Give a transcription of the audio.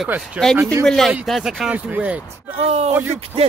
Anything with letters, I can't do it. Oh, victim.